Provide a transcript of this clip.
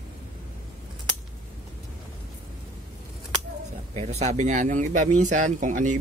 Pero sabi nga ng iba minsan, kung ano yung